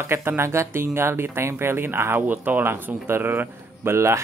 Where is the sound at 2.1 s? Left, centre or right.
Right.